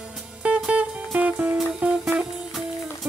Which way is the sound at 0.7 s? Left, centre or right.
Right.